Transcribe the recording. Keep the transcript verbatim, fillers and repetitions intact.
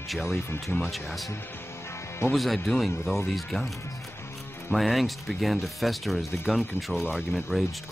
Jelly from too much acid? What was I doing with all these guns? My angst began to fester as the gun control argument raged.